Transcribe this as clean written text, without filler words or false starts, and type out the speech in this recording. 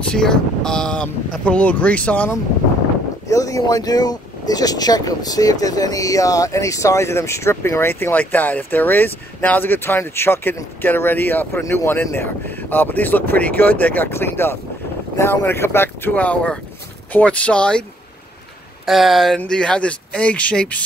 Here, I put a little grease on them. The other thing you want to do is just check them, see if there's any signs of them stripping or anything like that. If there is, now's a good time to chuck it and get it ready, put a new one in there. But these look pretty good. They got cleaned up. Now I'm going to come back to our port side, and you have this egg-shaped